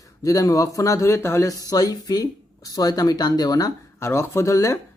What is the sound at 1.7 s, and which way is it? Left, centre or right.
Speech, left.